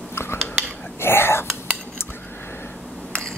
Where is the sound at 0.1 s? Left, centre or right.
Left.